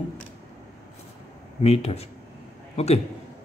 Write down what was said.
Metre. Okay.